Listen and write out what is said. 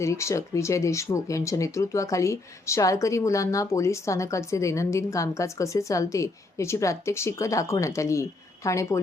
निरीक्षक विजय देशमुख यांच्या नेतृत्वाखाली शाळकरी मुलांना पोलीस स्थानकाचे दैनंदिन कामकाज कसे चालते याची प्रात्यक्षिकं दाखवण्यात आली. ठाणे पोलीस.